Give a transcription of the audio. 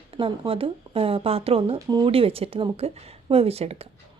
അത് പാത്രം ഒന്ന് മൂടി വെച്ചിട്ട് നമുക്ക് വേവിച്ചെടുക്കാം.